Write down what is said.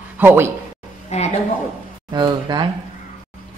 Hội. À, Đông Hội. Ừ đấy.